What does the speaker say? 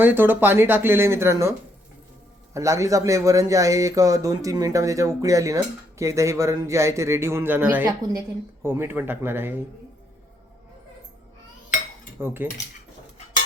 थोडं पाणी टाकलेलं आहे मित्रांनो आणि लागलीच आपले हे वरण जे आहे एक 2-3 मिनिटामध्ये त्याच्या उकळी आली ना की एकदा हे वरण जे आहे ते रेडी होऊन जाणार आहे. मीठ टाकून देते ना. हो, मीठ पण टाकणार आहे. ओके.